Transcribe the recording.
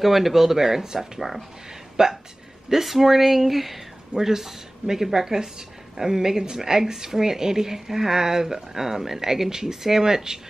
Going to Build-A-Bear and stuff tomorrow. But this morning, we're just making breakfast. I'm making some eggs for me and Andy to have an egg and cheese sandwich.